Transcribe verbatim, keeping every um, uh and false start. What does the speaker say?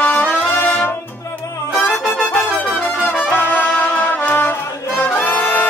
Contrabajo. ¡Fuerte! Ay, ay, ay.